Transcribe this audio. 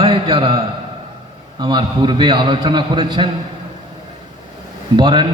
যারা আমার পূর্বে আলোচনা করেছেন, বরেণ্য।